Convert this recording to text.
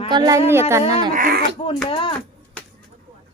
ก็ไล่เลี่ยกันนั่นแหละ มากินข้าวปุ้นเด้อ